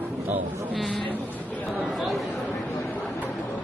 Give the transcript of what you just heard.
어.